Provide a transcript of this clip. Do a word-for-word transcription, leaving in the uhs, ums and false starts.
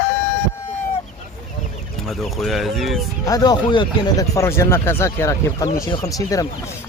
هذا أخويا عزيز. هذا أخويا كاين هذاك فروج ديال ناكازاكي راه كيبقى ميتين وخمسين درهم.